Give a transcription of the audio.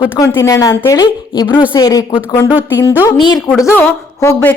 ಕುತ್ಕೊಂಡು ತಿನ್ನೋಣ ಅಂತೇಳಿ ಇಬ್ರು ಸೇರಿ ಕುತ್ಕೊಂಡು ತಿಂದು ನೀರ್ ಕುಡಿದು ಹೋಗ್ಬೇಕು.